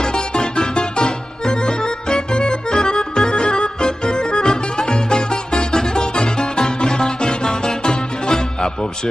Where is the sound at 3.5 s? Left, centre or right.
Left.